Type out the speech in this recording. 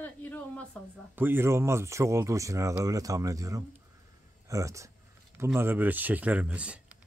İri olmaz fazla. Bu iri olmaz, çok olduğu için herhalde öyle tahmin ediyorum. Evet. Bunlar da böyle çiçeklerimiz.